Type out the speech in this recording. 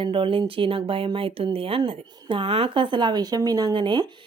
2 రోజుల నుంచి నాకు భయం అవుతుంది అన్నది. నాకు అసలు ఆ విషయం వినంగానే.